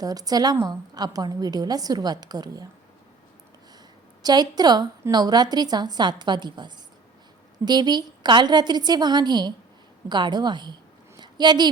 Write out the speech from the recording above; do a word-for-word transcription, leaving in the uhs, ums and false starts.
तर चला मग आपण व्हिडिओला सुरुवात करूया. चैत्र नवरात्रीचा सातवा दिवस. देवी कालरात्रीचे वाहन हे गाढव आहे. या देवी.